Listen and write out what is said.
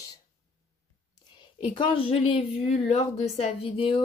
Et quand je l'ai vu lors de sa vidéo